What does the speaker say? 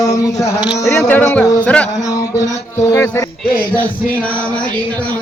ಸರಿ ಅಂತ ಹೇಳಂಗ ಸರ. ತೇಜಸ್ವಿ ನಾಮ.